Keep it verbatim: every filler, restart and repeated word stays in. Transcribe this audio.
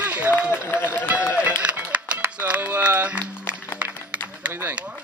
So, uh, what do you think?